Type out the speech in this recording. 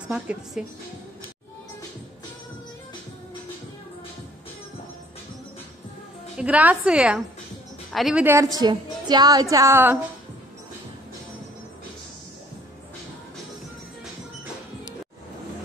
Market, sì. Grazie. Arrivederci. Ciao, ciao.